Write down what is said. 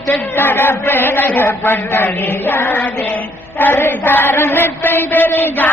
சித்தக பேடகப்பட்டடியாதே கருத்தாரணத்தை பெருகா.